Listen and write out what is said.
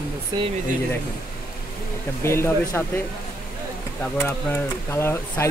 Same. এই যে দেখেন, একটা বেল্ট হবে সাথে, তারপর আপনার কালার সাইজ।